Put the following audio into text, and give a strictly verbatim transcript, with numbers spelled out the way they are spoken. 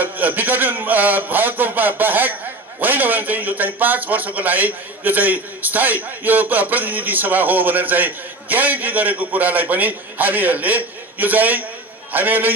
विघटन भएको बाहेक होइन भने चाहिँ यो चाहिँ पाँच वर्षको लागि यो चाहिँ स्थायी यो प्रतिनिधि सभा हो भनेर चाहिँ ग्यारेन्टी गरेको कुरालाई पनि हामीहरूले यो चाहिँ हामीहरूले।